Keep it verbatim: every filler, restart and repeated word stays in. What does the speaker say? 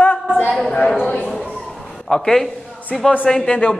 zero dois. Ok? Se você entendeu